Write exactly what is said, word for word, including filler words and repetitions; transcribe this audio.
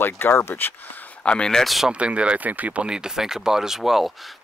Like garbage. I mean, that's something that I think people need to think about as well.